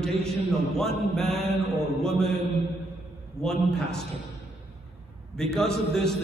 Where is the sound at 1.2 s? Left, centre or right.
Right.